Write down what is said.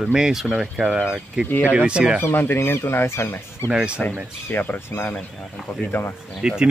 Mes, una vez cada... ¿Qué Y acá hacemos periodicidad? un mantenimiento una vez al mes. Una vez al mes. Sí, aproximadamente, ahora un poquito más. ¿Y tiene